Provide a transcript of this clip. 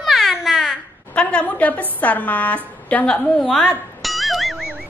Mana? Kan kamu udah besar, Mas. Udah nggak muat.